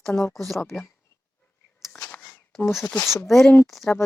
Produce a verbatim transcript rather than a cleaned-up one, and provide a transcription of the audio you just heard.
Установку зроблю. Тому що тут, щоб вирівняти, треба.